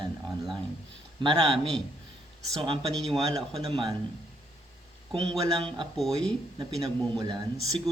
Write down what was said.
Online. Marami. So, ang paniniwala ko naman, kung walang apoy na pinagmumulan, siguro